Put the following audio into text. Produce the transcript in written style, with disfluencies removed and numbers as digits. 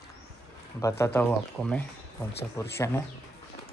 बताता हूँ आपको मैं कौन सा पोर्शन है।